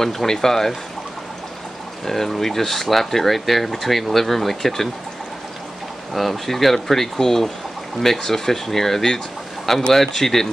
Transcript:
125, and we just slapped it right there in between the living room and the kitchen. She's got a pretty cool mix of fish in here. These, I'm glad she didn't.